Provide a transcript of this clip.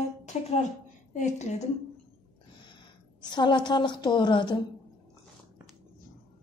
Tekrar ekledim. Salatalık doğradım.